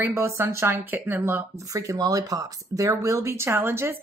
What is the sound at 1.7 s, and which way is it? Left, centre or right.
Speech, right.